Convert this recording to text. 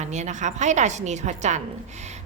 เนี่ยนะคะไพ่ราชินีพระจันทร์